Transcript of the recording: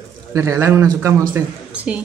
¿Le regalaron una su cama a usted? Sí.